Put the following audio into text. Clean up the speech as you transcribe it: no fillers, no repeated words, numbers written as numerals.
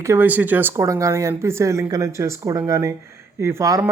EKYC చేసుకోవడం కానీ, NPCI link అనేది చేసుకోవడం కానీ, ఈ ఫార్మర్.